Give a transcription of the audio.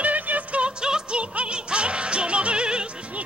Niña, escucha su cantar, llama desde su